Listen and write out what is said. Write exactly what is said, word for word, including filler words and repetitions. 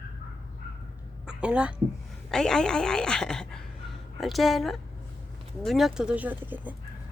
일로와. 아이 아이 아이 아이. 말찌야, 일로와. 눈약도 넣어줘야 되겠네.